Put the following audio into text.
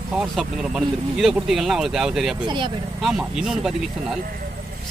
Hours அப்படிங்கிற மருந்து இருக்குது. இதை கொடுத்தீங்கன்னா அவங்களுக்கு தேவை சரியாக போயிடும். சரியா போயிடும். ஆமாம். இன்னொன்று பார்த்தீங்கன்னு சொன்னால்